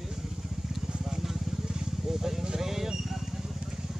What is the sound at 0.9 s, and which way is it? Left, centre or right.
Vehicle, centre.